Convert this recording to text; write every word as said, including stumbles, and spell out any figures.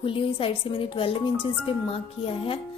खुली हुई साइड से मैंने ट्वेल्व इंचेस पे मार्क किया है।